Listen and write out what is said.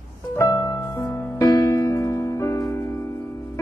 (no speech)